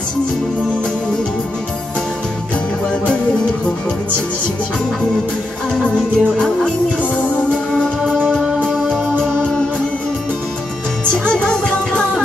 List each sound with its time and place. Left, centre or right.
6.1 s music: centre
8.6 s music: centre
9.2 s music: centre
11.2 s music: centre